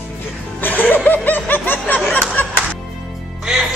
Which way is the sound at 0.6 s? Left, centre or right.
Left.